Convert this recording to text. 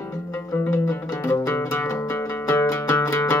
(no speech)